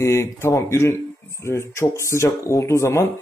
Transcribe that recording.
Tamam, ürün çok sıcak olduğu zaman.